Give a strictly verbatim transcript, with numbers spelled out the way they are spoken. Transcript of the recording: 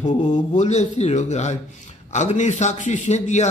हो बोले श्री रघुराज। अग्नि साक्षी से दिया।